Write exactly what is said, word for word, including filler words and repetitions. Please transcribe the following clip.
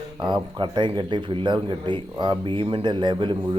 ആ കട്ടയും കെട്ടി ഫില്ലറും കെട്ടി ആ ബീമിന്റെ ലെവൽ മുഴുവൻ.